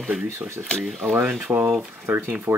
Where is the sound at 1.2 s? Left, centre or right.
Right.